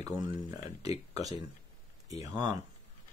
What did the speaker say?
Kun dikkasin ihan.